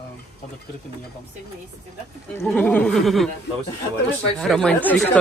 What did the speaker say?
Под открытым небом. Все вместе, да? Романтик.